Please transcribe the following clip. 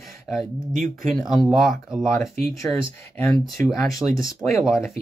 You can unlock a lot of features and to actually display a lot of features.